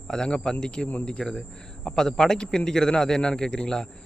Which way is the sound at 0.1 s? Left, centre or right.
Centre.